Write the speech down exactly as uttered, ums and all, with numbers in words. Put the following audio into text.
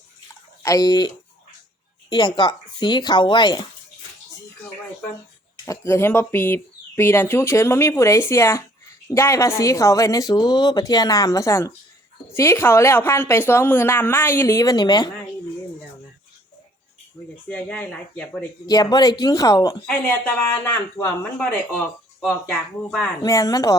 ไอเอียงเกาะสีเขาไว้ สีเข้าไว้ก่อน ถ้าเกิดเห็นบ่ปี ปีนั้นฉุกเฉินบ่มีผู้ใดเสียย้ายภาษีเขาไว้ในสูประเทียน้ำว่าซั่นสีเขาแล้วผ่านไปสองมือน้ำมาอีหลีวันนี้แหม มาอีหลีแล้วนะบ่อยากเสียย่ายหลายเกียบบ่ได้กิน เกียบบ่ได้กินข้าว ไอ้แน่แต่ว่าน้ำท่วมมันบ่ได้ออกออกจากหมู่บ้าน แม่นมันออก